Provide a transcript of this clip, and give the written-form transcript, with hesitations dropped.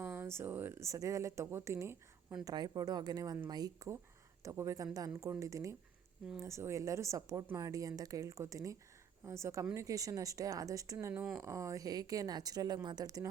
So ಸದ್ಯದಲ್ಲೇ ತೊಗೋತೀನಿ ಒಂದು tripod, ಹಾಗೆಯೇ ಒಂದು ಮೈಕು ತೊಗೋಬೇಕಂತ ಅಂದ್ಕೊಂಡಿದ್ದೀನಿ. ಸೊ ಎಲ್ಲರೂ ಸಪೋರ್ಟ್ ಮಾಡಿ ಅಂತ ಕೇಳ್ಕೊತೀನಿ. ಸೊ ಕಮ್ಯುನಿಕೇಷನ್ ಅಷ್ಟೇ, ಆದಷ್ಟು ನಾನು ಹೇಗೆ ನ್ಯಾಚುರಲಾಗಿ ಮಾತಾಡ್ತೀನೋ.